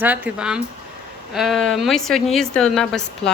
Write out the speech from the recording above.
Сказати вам. Ми сьогодні їздили на безплатно.